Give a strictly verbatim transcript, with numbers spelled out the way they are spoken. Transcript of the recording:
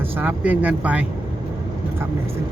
สลับเปลี่ยนกันไป นะครับเนี่ยเส้น